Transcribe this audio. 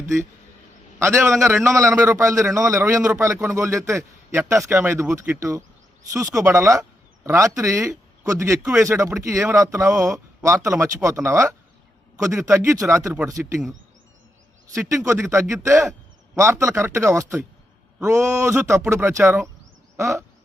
అదేవిధంగా 280 రూపాయలది 228 రూపాయలకు కొనుగోలు చేస్తే ఎట్టా స్కామ్ అయింది బూత్ కిట్టు? చూసుకోబడాలా? రాత్రి కొద్దిగా ఎక్కువ వేసేటప్పటికి ఏం రాస్తున్నావో వార్తలు మర్చిపోతున్నావా? కొద్దిగా తగ్గించు రాత్రిపూట సిట్టింగ్ కొద్దిగా తగ్గితే వార్తలు కరెక్ట్గా వస్తాయి. రోజు తప్పుడు ప్రచారం.